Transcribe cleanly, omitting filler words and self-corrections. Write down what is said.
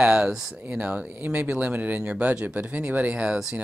Has, you may be limited in your budget, but if anybody has,